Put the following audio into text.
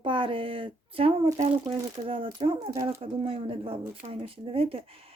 Пари цьому метелику я заказала цього метелика, думаю, вони два будуть файно всі дивити.